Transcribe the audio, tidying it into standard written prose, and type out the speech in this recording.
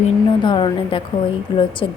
বিভিন্ন ধরনের দেখো এইগুলো হচ্ছে।